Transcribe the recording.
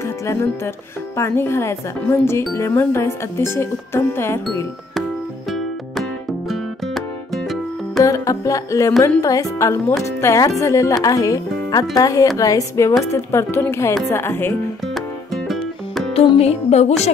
घातल्यानंतर पाणी घालायचा, म्हणजे लेमन राईस अतिशय उत्तम तयार होईल. तर आपला lemon rice almost तयार झालेला आहे. आता हे राईस व्यवस्थित परतून घ्यायचा आहे. तुम्ही बघू शकता.